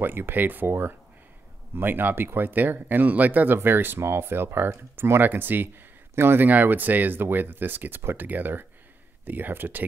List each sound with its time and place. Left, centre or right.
0.0 s speech: right
5.2 s speech: right
6.5 s speech: right